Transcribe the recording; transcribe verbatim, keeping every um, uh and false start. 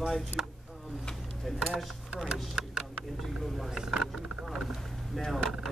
Invite you to come and ask Christ to come into your life. Would you come now?